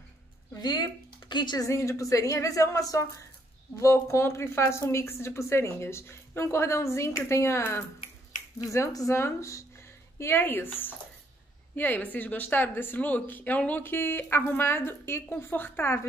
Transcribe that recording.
Vi kitzinho de pulseirinha, às vezes é uma só. Vou, compro e faço um mix de pulseirinhas. E um cordãozinho que eu tenho há 200 anos. E é isso. E aí, vocês gostaram desse look? É um look arrumado e confortável.